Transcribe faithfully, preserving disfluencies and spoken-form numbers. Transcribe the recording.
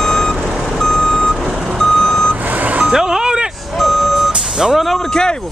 Tell him hold it. Don't run over the cable.